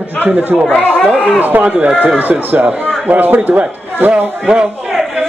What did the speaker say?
Between the two of us. Well, let me respond to that, Tim, since well, it's pretty direct. Well.